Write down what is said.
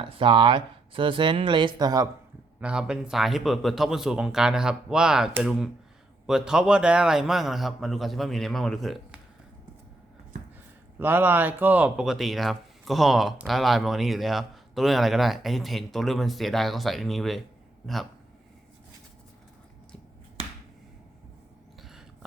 สายเซอร์เซนเลสนะครับ เป็นสายที่เปิด top บนสู่ของการนะครับ ว่าจะดู เปิด top ว่าได้อะไรมั่งนะครับ มาดูกันสิว่ามีอะไรมั่งมาดูเถอะ ลายลายก็ปกตินะครับ ก็ลายลายมองนี้อยู่แล้ว ตัวเรื่องอะไรก็ได้ไอ้ที่เห็นตัวเรื่องมันเสียได้ก็ใส่ตรงนี้เลยนะครับ